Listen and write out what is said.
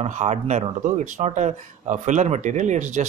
Hardener ఉండదు. It's not a filler material, it's just.